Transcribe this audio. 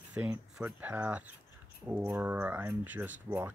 Faint footpath, or I'm just walking.